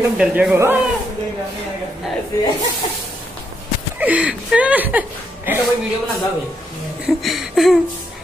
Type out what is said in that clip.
डर जाएगा। ऐसे। तो कोई वीडियो बनाता होवे।